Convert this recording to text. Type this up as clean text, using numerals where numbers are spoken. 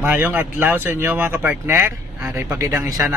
Mayong adlaw sa inyo, mga kapartner. Ari pa gid ang isa.